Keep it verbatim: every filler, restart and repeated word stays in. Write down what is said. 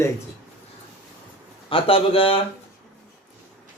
लिहायचे. आता बघा.